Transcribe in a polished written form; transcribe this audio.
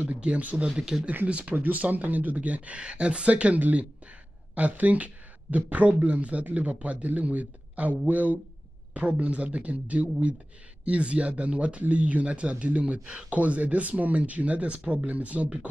The game so that they can at least produce something into the game. And secondly, I think the problems that Liverpool are dealing with are well problems that they can deal with easier than what Leeds United are dealing with. Because at this moment, United's problem is not because